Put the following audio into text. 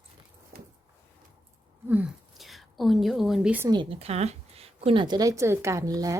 Own your own business นะคะ คุณอาจจะได้เจอกันและ